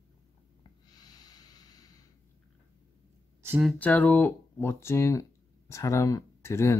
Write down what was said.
진짜로 멋진 사람들은.